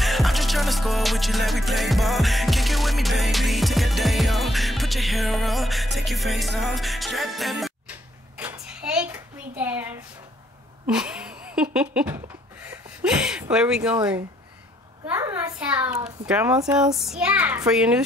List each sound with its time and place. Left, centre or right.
0.0 s music: centre
8.4 s a sound: centre
13.0 s a child's voice: centre